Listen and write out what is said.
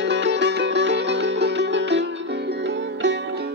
(no speech)